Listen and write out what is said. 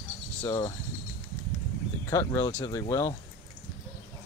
So they cut relatively well.